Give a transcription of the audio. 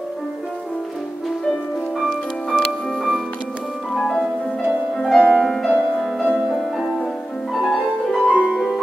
(no speech)